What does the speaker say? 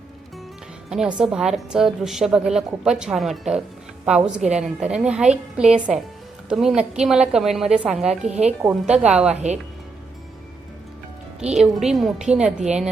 आणि असं बाहेरचं दृश्य बघायला खूपच छान वाटतं पाऊस गेल्यानंतर. आणि हा एक प्लेस आहे. तुम्ही नक्की मला कमेंटमध्ये सांगा की हे कोणतं गाव आहे, की एवढी मोठी नदी आहे.